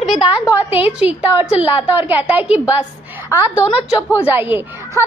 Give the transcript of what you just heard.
वेदांत बहुत तेज चीखता और चिल्लाता और कहता है कि बस आप दोनों चुप हो जाइए, हम।